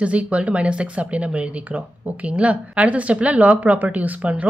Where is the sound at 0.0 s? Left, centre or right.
Right.